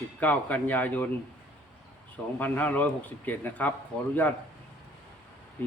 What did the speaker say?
19 กันยายน 2567 นะครับ ขออนุญาต